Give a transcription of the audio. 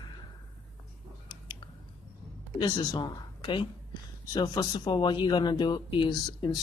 This is one. Okay, so first of all, what you're gonna do is